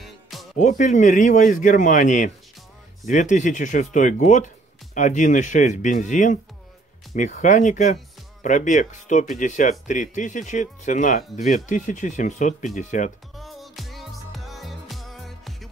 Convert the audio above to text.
Opel Meriva из Германии. 2006 год, 1.6 бензин, механика, пробег 153 тысячи, цена 2750.